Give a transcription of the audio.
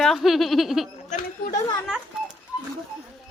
आता मी पुढे जाणार.